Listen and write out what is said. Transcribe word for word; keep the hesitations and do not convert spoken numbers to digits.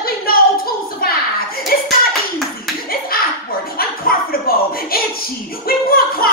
We know to survive. It's not easy. It's awkward, uncomfortable, itchy. We want